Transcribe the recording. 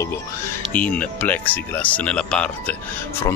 In plexiglass nella parte frontale.